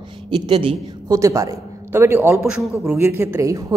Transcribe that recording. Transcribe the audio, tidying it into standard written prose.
ইত্যাদি হতে পারে। তবে এটি অল্প সংখ্যক রোগীর ক্ষেত্রেই।